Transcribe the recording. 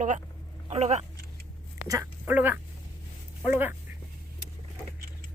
올라가, 올라가. 자, 올라가, 올라가.